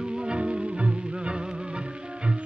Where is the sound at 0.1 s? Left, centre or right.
Right.